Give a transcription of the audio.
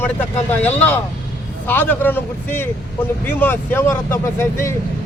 ಮಾಡಿರ್ತಕ್ಕಂಥ ಎಲ್ಲ ಸಾಧಕರನ್ನು ಗುರುತಿಸಿ ಒಂದು ಭೀಮಾ ಸೇವಾರತ್ನ ಪ್ರಶಸ್ತಿ.